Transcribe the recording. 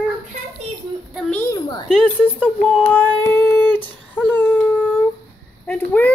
Kenzie's the mean one. This is the white. Hello. And where?